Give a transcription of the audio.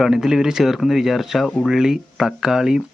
ഇതിൽ ഇവർ ചേർക്കുന്ന വിചാരിച്ച ഉള്ളി, തക്കാളി.